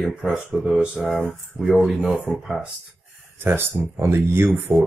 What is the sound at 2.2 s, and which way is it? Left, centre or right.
Speech, centre.